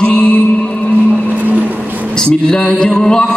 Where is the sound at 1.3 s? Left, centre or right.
Right.